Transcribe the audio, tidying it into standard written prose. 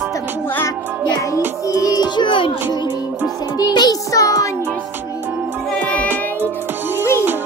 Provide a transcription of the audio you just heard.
The Black, yeah, he sees your dreams and based on your screams. Hey, we.